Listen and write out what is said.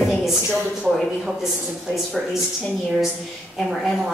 Is still deployed. We hope this is in place for at least 10 years, and we're analyzing.